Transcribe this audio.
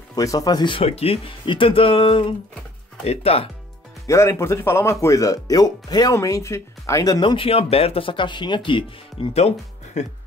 Foi só fazer isso aqui e tantã! Eita! Galera, é importante falar uma coisa. Eu realmente ainda não tinha aberto essa caixinha aqui. Então,